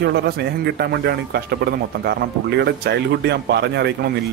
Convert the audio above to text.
ഉള്ളവരുടെ സ്നേഹം കിട്ടാൻ വേണ്ടിയാണ് ഈ കഷ്ടപ്പെടുന്നത് മൊത്തം. കാരണം പുള്ളിയുടെ ചൈൽഡ്ഹുഡ് ഞാൻ പറഞ്ഞറിയിക്കണമെന്നില്ല.